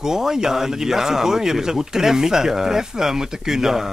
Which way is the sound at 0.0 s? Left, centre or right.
Centre.